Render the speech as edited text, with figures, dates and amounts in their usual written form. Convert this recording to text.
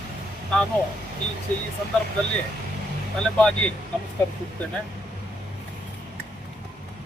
ನಾನು ಈ ಸಂದರ್ಭದಲ್ಲಿ ತಲೆಬಾಗಿ ನಮಸ್ಕರಿಸುತ್ತೇನೆ.